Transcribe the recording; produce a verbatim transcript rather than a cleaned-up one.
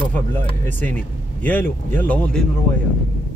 بلا S N I ديالو ديال ال holding royale.